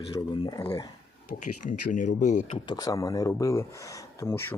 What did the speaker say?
Зробимо, але поки нічого не робили, тут так само не робили, тому що.